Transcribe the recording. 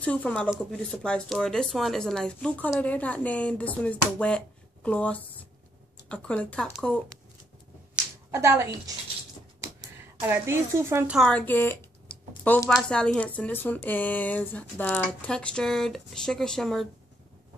Two from my local beauty supply store. This one is a nice blue color. They're not named. This one is the wet gloss acrylic top coat. $1 each. I got these two from Target, both by Sally Hansen. This one is the textured sugar shimmer.